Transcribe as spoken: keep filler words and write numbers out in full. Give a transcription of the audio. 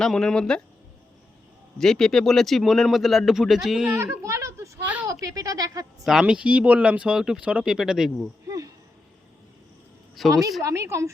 না মনের মধ্যে যেই পেঁপে বলেছি মনের মধ্যে লাড্ডু ফুটেছি। তুমি আমাকে বলো তো, সরো, পেঁপেটা দেখাচ্ছি। তা আমি কি বললাম? সব একটু সরো, পেঁপেটা দেখবো। সবুজ। আমি আমি কম।